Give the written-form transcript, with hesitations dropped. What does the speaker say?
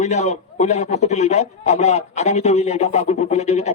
উইনারের প্রস্তুতি লইবা। আমরা আগামীতে উইনার বাগুর ফুটবল।